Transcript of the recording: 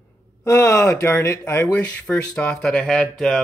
Oh, darn it. I wish first off that I had